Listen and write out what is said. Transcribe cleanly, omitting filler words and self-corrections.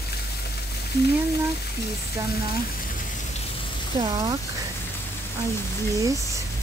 Не написано. Так, а здесь?